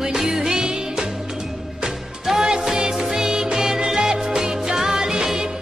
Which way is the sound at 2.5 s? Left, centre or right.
Right.